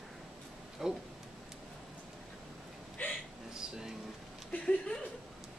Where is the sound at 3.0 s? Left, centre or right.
Left.